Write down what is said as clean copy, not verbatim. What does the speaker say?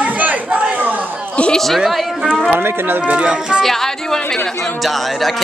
Maria, want to make another video? Yeah, I do want to make another video. Died. I can't.